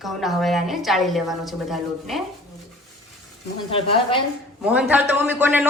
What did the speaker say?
ઘઉંના હવાયાને ચાળી લેવાનો છે બધા લોટને. મોહનથાળ ભાવે ભાઈ? મોહનથાળ તો મમ્મી કોને.